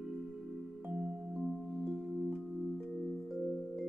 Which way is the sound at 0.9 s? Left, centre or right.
Right.